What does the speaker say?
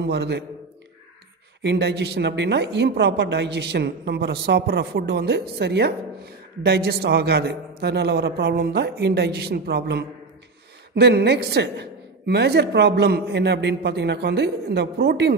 வருது. இன்டைஜஷன் அப்படின்னா improper digestion, நம்ம சாப்பிட்ற ஃபுட்டு வந்து சரியாக டைஜஸ்ட் ஆகாது, அதனால் வர ப்ராப்ளம் தான் indigestion problem. Then next major problem என்ன அப்படின்னு பார்த்தீங்கன்னாக்கா வந்து இந்த புரோட்டீன்.